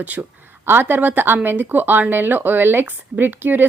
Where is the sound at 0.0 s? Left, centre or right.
Right.